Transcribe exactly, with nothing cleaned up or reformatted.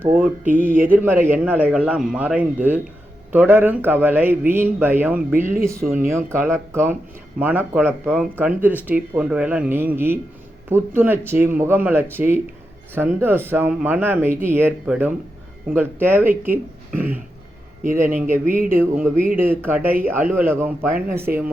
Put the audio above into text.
போட்டி, எதிர்மறை எண்ண அலைகள்லாம் மறைந்து தொடரும் கவலை, வீண் பயம், பில்லி சூன்யம், கலக்கம், மனக்குழப்பம், கண் திருஷ்டி போன்றவையெல்லாம் நீங்கி புத்துணர்ச்சி, முகமலர்ச்சி, சந்தோஷம், மன அமைதி ஏற்படும். உங்கள் தேவைக்கு இதை நீங்கள் வீடு, உங்கள் வீடு, கடை, அலுவலகம், பயணம் செய்யும்.